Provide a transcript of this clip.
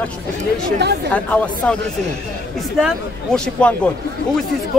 Definition and our sound reasoning. Islam worship one God. Who is this God?